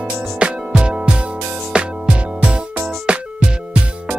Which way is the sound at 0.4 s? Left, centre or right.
Right.